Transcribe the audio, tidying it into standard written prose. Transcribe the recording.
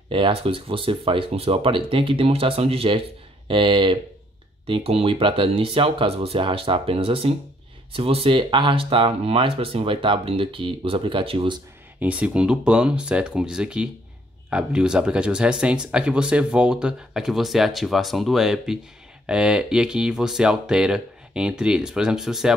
as coisas que você faz com o seu aparelho. Tem aqui demonstração de gestos, tem como ir para a tela inicial, caso você arrastar apenas assim. Se você arrastar mais para cima, vai estar abrindo aqui os aplicativos em segundo plano, certo? Como diz aqui, abrir os aplicativos recentes. Aqui você volta, aqui você ativa a ação do app, e aqui você altera entre eles. Por exemplo, se você